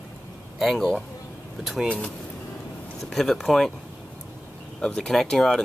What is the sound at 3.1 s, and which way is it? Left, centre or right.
Speech, centre.